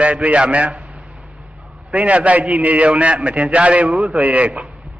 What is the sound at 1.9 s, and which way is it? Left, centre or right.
A man's voice, right.